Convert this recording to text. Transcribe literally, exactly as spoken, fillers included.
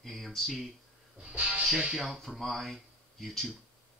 A M C. Check out for my YouTube.